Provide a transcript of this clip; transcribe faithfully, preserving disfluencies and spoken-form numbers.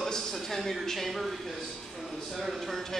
This is a ten meter chamber because from the center of the turntable.